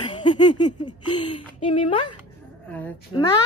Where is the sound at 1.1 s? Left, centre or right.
Centre.